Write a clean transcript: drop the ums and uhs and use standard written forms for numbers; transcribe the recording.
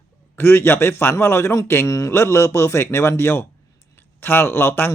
คืออย่าไปฝันว่าเราจะต้องเก่งเลิศเลอ perfect ในวันเดียว ถ้าเราตั้ง